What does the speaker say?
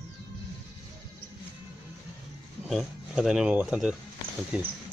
Acá tenemos bastante plantines.